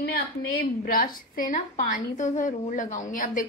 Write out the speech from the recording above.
मैं अपने ब्रश से ना पानी तो ज़रूर लगाऊंगी। अब देखो।